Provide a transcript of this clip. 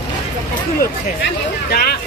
เขาขึ้นรถแข่ง จ้า